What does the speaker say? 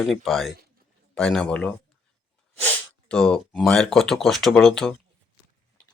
পায়, পায় না বলো? তো মায়ের কত কষ্ট বলো তো?